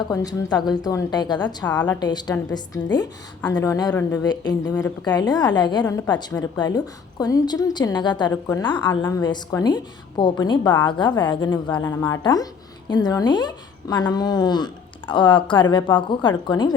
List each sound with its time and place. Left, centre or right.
0.0 s a woman's voice: centre
1.6 s a woman's voice: centre
2.0 s a woman's voice: centre